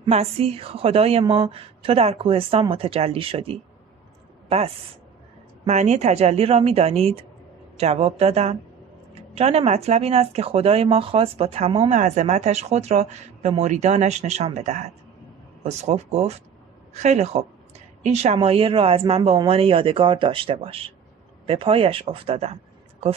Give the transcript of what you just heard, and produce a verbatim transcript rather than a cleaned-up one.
مسیح خدای ما، تو در کوهستان متجلی شدی. بس. معنی تجلی را می‌دانید؟ جواب دادم: جان مطلب این است که خدای ما خواست با تمام عظمتش خود را به مریدانش نشان بدهد. اسقف گفت: خیلی خوب، این شمایل را از من به عنوان یادگار داشته باش. به پایش افتادم.